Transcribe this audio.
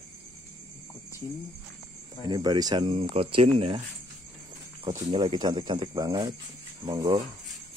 Kocin. Ini barisan kocin ya. Kocinnya lagi cantik-cantik banget. Monggo.